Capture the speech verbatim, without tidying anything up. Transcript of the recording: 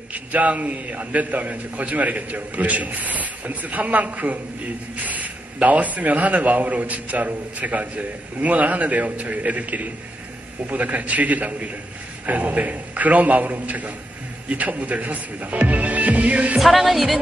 긴장이 안 됐다면 이제 거짓말이겠죠. 근데 그렇죠. 연습한 만큼 이 나왔으면 하는 마음으로 진짜로 제가 이제 응원을 하는데요. 저희 애들끼리 무엇보다 그냥 즐기자 우리를. 그래서 네, 그런 마음으로 제가 이 첫 무대를 섰습니다. 사랑을 잃은.